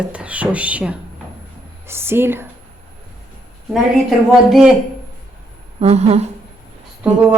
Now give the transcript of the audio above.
Що ще? Сіль. На літр води столова.